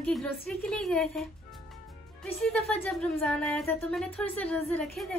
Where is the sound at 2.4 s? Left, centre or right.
Centre.